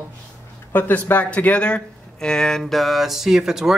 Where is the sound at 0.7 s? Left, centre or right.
Left; by 3.7 s centre.